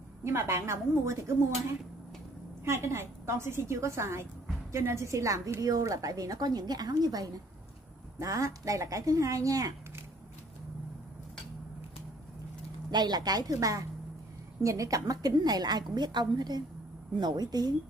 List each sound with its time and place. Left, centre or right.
0.2 s a woman's voice: right
8.2 s a woman's voice: right
12.9 s a woman's voice: right